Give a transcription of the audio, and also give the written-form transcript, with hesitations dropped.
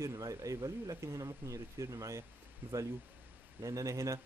معايا باي value، لكن هنا ممكن ي return معايا value لأن أنا هنا.